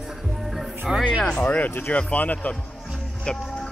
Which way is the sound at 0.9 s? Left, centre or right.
Centre.